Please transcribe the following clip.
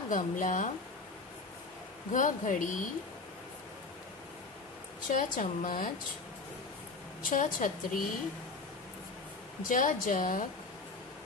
गमला, घ घड़ी, च चम्मच, छ छतरी, ज जग।